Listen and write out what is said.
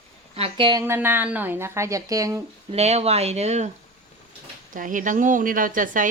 แกงนานๆหน่อยนะคะ อย่าแกงแล้วไวเด้อ จ้ะเห็ดละโงกนี่เราจะใช้